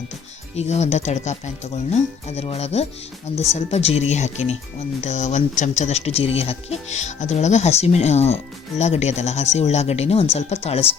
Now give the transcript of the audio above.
ಈಗ ಒಂದು ತಡ್ಕ ಪ್ಯಾನ್ ತೊಗೊಳ್ಳೋಣ. ಅದರೊಳಗೆ ಒಂದು ಸ್ವಲ್ಪ ಜೀರಿಗೆ ಹಾಕೀನಿ, ಒಂದು ಚಮಚದಷ್ಟು ಜೀರಿಗೆ ಹಾಕಿ, ಅದರೊಳಗೆ ಹಸಿ ಉಳ್ಳಾಗಡ್ಡಿ ಅದಲ್ಲ, ಹಸಿ ಉಳ್ಳಾಗಡ್ಡಿನ ಒಂದು ಸ್ವಲ್ಪ ತಾಳಸ್ಕೊ.